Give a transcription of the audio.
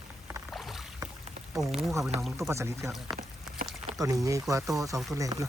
โอ้ครับพี่น้อง มันตัวปลาสลิดครับ ตัวนี้ใหญ่กว่าตัวสองตัวแรกอยู่